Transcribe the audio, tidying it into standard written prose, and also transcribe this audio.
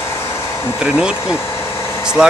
U trenutku.